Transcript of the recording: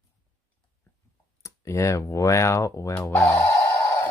Yeah, wow, wow, wow.